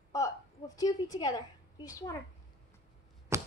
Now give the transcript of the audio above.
But with 2 feet together, you just want to.